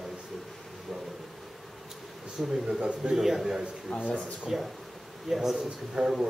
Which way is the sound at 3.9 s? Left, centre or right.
Centre.